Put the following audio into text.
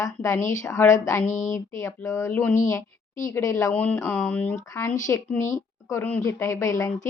दानिश हळद आणि ते आपलं लोणी आहे ती इकडे लावून खान शेकणी करून घेत आहे बैलांची.